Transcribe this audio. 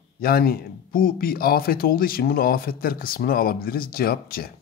Yani bu bir afet olduğu için bunu afetler kısmına alabiliriz. Cevap C.